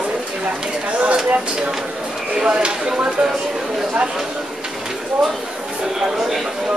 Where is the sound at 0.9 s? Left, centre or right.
Right.